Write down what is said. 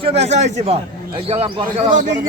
বেচা হয়েছে বা। গেলাম ঘরে গেলাম।